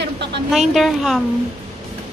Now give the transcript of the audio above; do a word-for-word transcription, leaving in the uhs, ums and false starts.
Meron pa kami. nine dirham.